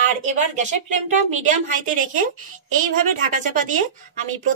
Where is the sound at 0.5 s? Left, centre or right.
Centre.